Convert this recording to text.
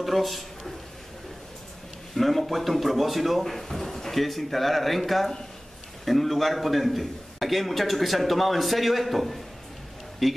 Nosotros nos hemos puesto un propósito que es instalar a Renca en un lugar potente. Aquí hay muchachos que se han tomado en serio esto y